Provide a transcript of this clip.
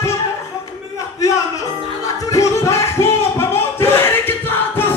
Tuzaba turi kumwe. Tutakuwa pamoja. Kubera iki? Kwa.